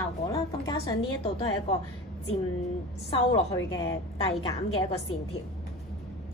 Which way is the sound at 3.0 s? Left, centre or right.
Left.